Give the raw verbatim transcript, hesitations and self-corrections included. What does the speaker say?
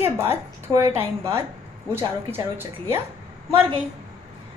के बाद थोड़े टाइम बाद वो चारों की चारों चकलियाँ मर गई।